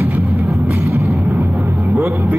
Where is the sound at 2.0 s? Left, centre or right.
Right.